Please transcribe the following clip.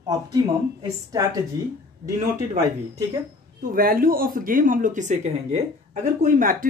Optimum strategy denoted by V, ठीक है। तो value of game हम लोग किसे कहेंगे? अगर कोई मैट्रिक्स।